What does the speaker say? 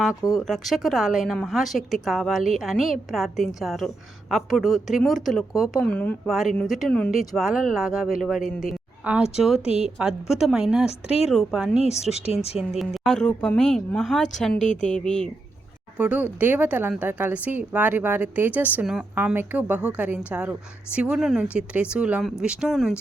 మాకు రక్షకురాలైన మహాశక్తి కావాలి అని ప్రార్థించారు. అప్పుడు త్రిమూర్తుల కోపం వారి నుదుటి నుండి జ్వాలలాగా వెలువడింది. ఆ జ్యోతి అద్భుతమైన స్త్రీ రూపాన్ని సృష్టించింది. ఆ రూపమే మహాచండీదేవి. అప్పుడు దేవతలంతా కలిసి వారి వారి తేజస్సును ఆమెకు బహూకరించారు. శివుని నుంచి త్రిశూలం, విష్ణువు నుంచి.